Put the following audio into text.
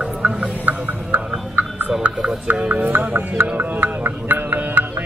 Samantapaccayena paccayo.